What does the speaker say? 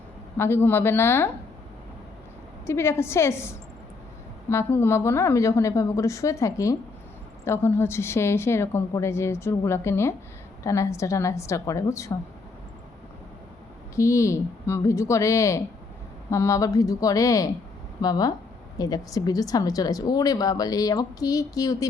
মাকে ঘুমাবে না? টিভি দেখা শেষ। মা এখন ঘুমাবো না। আমি যখন এভাবে করে শুয়ে থাকি তখন হচ্ছে সে এসে এরকম করে যে চুলগুলোকে নিয়ে টানা হেঁচড়া টানা হেঁচড়া করে, বুঝছো? কি ভিজু করে মাম্মা, আবার ভিজু করে বাবা। এই দেখো সে বিজুর সামনে চলে আসে। ওরে বাবা লে, আমার কি কিউটি।